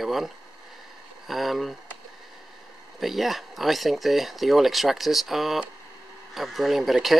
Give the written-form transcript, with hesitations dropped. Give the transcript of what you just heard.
one. But yeah, I think the oil extractors are a brilliant bit of kit.